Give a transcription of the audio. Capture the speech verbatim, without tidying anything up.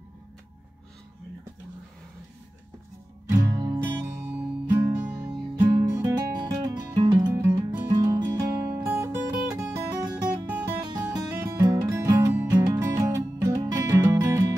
I'm in your corner and I name it.